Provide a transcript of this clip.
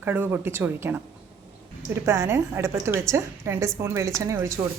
കടുക് പൊട്ടിച്ചൊഴിക്കണം. ഒരു പാന് അടുപ്പത്ത് വെച്ച് 2 സ്പൂൺ വെളിച്ചെണ്ണ ഒഴിച്ചു കൊടുത്ത്.